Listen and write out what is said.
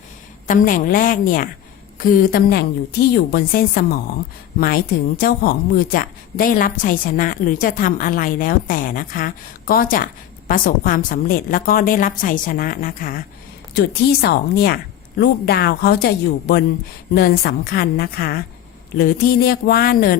ตำแหน่งแรกเนี่ยคือตำแหน่งอยู่ที่อยู่บนเส้นสมอง หมายถึงเจ้าของมือจะได้รับชัยชนะหรือจะทำอะไรแล้วแต่นะคะ ก็จะประสบความสำเร็จแล้วก็ได้รับชัยชนะนะคะ จุดที่2เนี่ยรูปดาวเขาจะอยู่บนเนินสำคัญนะคะ หรือที่เรียกว่าเนิน